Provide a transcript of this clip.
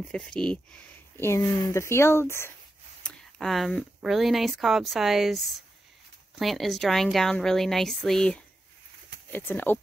50 in the field. Really nice cob size. Plant is drying down really nicely. It's an open